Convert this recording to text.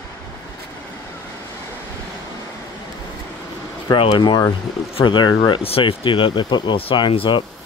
It's probably more for their safety that they put little signs up.